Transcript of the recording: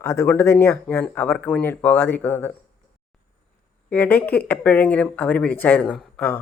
അതുകൊണ്ട് തന്നെയാണ് ഞാൻ അവർക്ക് മുന്നിൽ പോകാതിരിക്കുന്നത്. ഇടയ്ക്ക് എപ്പോഴെങ്കിലും അവർ വിളിച്ചായിരുന്നു. ആ.